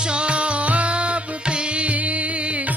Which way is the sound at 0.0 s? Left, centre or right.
Right.